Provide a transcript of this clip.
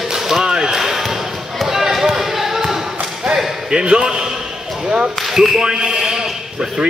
5. Game's on. Yep. 2 points for 3.